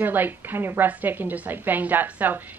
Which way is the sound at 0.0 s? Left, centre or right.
Right.